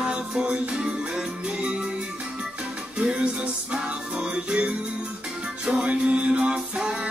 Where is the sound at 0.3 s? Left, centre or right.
Centre.